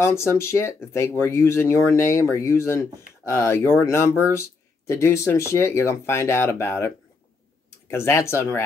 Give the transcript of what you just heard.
On some shit, if they were using your name or using your numbers to do some shit, you're going to find out about it. Because that's unraveled.